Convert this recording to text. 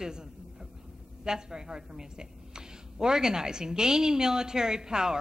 That's very hard for me to say. Organizing, gaining military power.